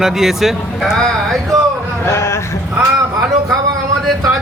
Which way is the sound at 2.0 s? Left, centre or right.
Left.